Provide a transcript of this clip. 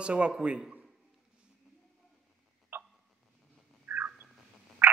Waa kuwii?